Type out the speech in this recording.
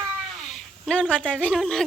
นู่นพอใจไปนู่น